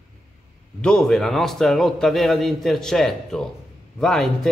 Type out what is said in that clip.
Dove la nostra rotta vera di intercetto va a